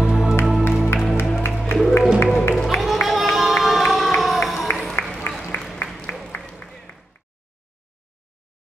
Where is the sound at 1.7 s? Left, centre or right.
Left.